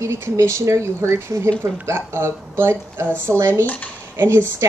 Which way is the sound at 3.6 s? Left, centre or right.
Centre.